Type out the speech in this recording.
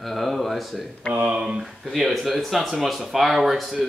Oh, I see. Because yeah, it's not so much the fireworks.